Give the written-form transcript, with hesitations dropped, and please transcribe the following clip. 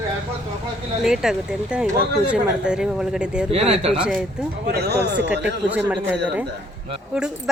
Late ಆಗುತ್ತೆ ಅಂತ ಇವಾಗ ಪೂಜೆ ಮಾಡ್ತಾಯಿದ್ದಾರೆ. ಒಳಗಡೆ ದೇವ್ರ ಮನೆ ಪೂಜೆ ಆಯಿತು. ಇವಾಗ ತುಳಸಿ ಕಟ್ಟೆಗೆ ಪೂಜೆ ಮಾಡ್ತಾ ಇದ್ದಾರೆ. ಹುಡುಗ.